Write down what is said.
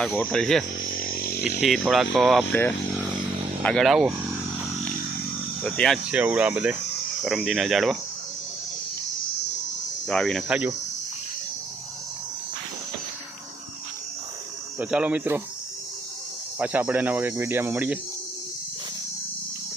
Hotel છે, એથી થોડાક આપણે આગળ આવો તો ત્યાં જ છે અવળા બધે કરમદીના ઝાડવા. તો આવીને ખાજો. તો ચાલો મિત્રો, પાછા આપણે નવા કંઈક વિડીયામાં મળીએ.